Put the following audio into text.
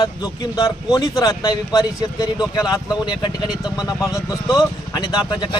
जोखीमदार कोणीच राहत नाही. व्यापारी, शेतकरी डोक्याला हात लावून एका ठिकाणी तमन्ना बागत बसतो आणि दाताच्या खाली.